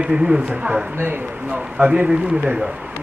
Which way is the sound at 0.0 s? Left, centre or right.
Right.